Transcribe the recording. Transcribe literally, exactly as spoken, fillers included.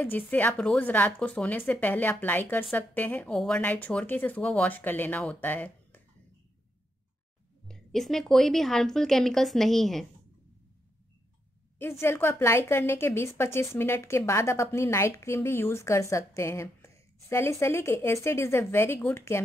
जिसे आप रोज़ रात को सोने से पहले अप्लाई कर सकते हैं। ओवरनाइट छोड़ के इसे सुबह वॉश कर लेना होता है। इसमें कोई भी हार्मफुल केमिकल्स नहीं है। इस जेल को अप्लाई करने के बीस पच्चीस मिनट के बाद आप अपनी नाइट क्रीम भी यूज़ कर सकते हैं। Salicylic acid is a very good.